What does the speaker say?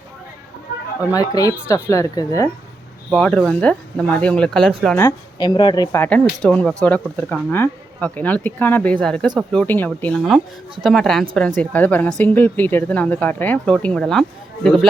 ஒரு மாதிரி கிரேப் ஸ்டஃப்பில் இருக்குது. பார்டர் வந்து இந்த மாதிரி உங்களுக்கு கலர்ஃபுல்லான embroidery pattern with stone ஒர்க்ஸோட கொடுத்துருக்காங்க. ஓகே, நல்ல திக்கான பேஸாக இருக்குது. ஸோ ஃப்ளோட்டிங்கில் விட்டீங்கனாலும் சுத்தமாக டிரான்ஸ்பரன்சி இருக்காது. பாருங்கள், சிங்கிள் ப்ளீட் எடுத்து நான் வந்து காட்டுறேன். ஃப்ளோட்டிங் விடலாம். இதுக்கு.